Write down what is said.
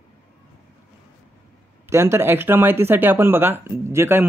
त्यानंतर एक्स्ट्रा माहितीसाठी आपण बघा जे काही.